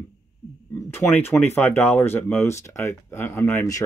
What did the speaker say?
$20, $25 at most. I'm not even sure.